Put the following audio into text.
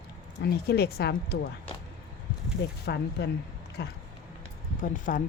อันนี้คือเลขสามตัว เลขฝันเพิ่นค่ะ เพิ่นฝัน